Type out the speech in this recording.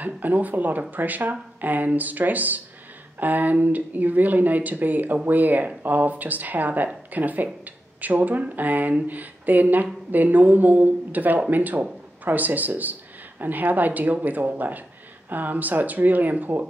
An awful lot of pressure and stress, and you really need to be aware of just how that can affect children and their normal developmental processes and how they deal with all that. So it's really important.